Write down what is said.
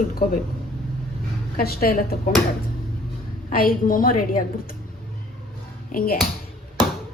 ಸುಟ್ಕೋಬೇಕು, ಕಷ್ಟ ಎಲ್ಲ ತಗೊಂಡ್ಬಾರ್ದು. 5 ಮೋಮೋ ರೆಡಿ ಆಗ್ಬಿಡ್ತು. ಹೆಂಗೆ?